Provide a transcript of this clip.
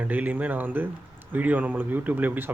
டெய்லியுமே நான் வந்து வீடியோ நம்மளுக்கு யூடியூப்பில் எப்படி.